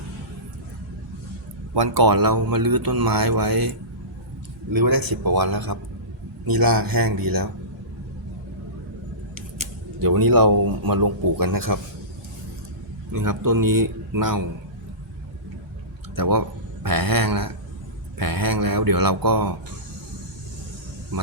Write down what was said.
วันก่อนเรามารื้อต้นไม้ไว้ รื้อไว้ได้10 กว่าวันแล้วครับ นี่รากแห้งดีแล้ว เดี๋ยววันนี้เรามาลงปลูกกันนะครับ นี่ครับต้นนี้เน่า แต่ว่าแผลแห้งแล้ว แผลแห้งแล้ว เดี๋ยวเราก็